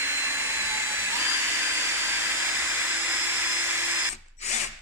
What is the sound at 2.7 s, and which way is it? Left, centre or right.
Vacuum cleaner, centre.